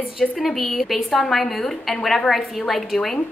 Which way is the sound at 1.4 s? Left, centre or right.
Left.